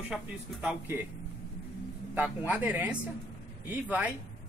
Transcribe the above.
O chapisco tá o quê? Tá com aderência e vai.